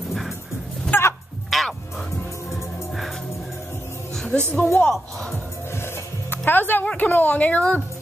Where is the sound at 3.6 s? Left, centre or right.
Left.